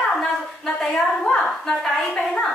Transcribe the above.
ना तैयार हुआ, ना टाई पहना।